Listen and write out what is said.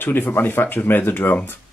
Two different manufacturers made the drones.